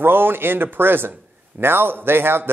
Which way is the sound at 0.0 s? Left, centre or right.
Right.